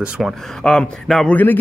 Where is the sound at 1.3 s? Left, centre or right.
Left.